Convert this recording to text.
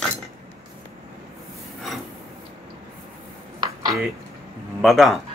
एह् मघां।